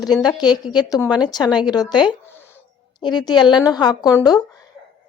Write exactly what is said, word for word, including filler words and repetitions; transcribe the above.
ಕೇಕಿಗೆ ತುಂಬಾ ಚೆನ್ನಾಗಿರುತ್ತೆ. ಈ ರೀತಿ ಎಲ್ಲನೂ ಹಾಕ್ಕೊಂಡು.